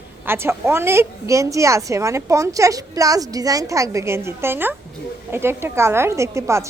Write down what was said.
আচ্ছা, অনেক গেঞ্জি আছে, মানে 50+ ডিজাইন থাকবে গেঞ্জি, তাই না? এটা একটা কালার দেখতে পাচ্ছেন।